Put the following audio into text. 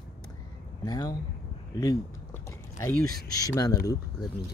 Now, lube. I use Shimano lube. Let me